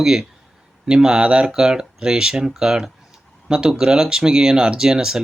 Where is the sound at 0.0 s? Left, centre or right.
Centre.